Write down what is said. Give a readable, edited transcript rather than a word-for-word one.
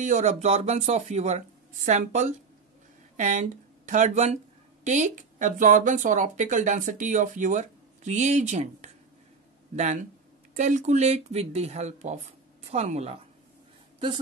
Or absorbance of your sample, and third one, take absorbance or optical density of your reagent, then calculate with the help of formula. This